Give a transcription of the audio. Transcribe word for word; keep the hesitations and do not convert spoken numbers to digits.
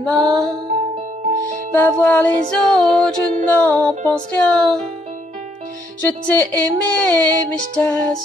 Mains. Va voir les autres, je n'en pense rien. Je t'ai aimé, mais je t'assure.